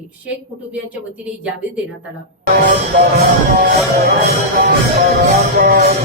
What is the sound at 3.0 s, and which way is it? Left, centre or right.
Speech, right.